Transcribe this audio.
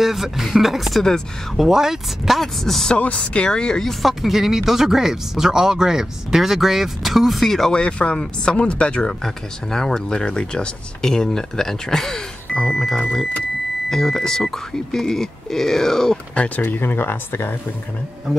Live next to this. What? That's so scary. Are you fucking kidding me? Those are graves. Those are all graves. There's a grave 2 feet away from someone's bedroom. Okay, so now we're literally just in the entrance. Oh my god, wait. Ew, that is so creepy. Ew. All right, so are you gonna go ask the guy if we can come in?